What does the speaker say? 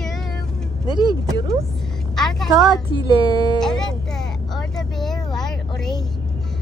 Nereye gidiyoruz? Arkadaşlar. Tatile. Evet de orada bir ev var. Oraya.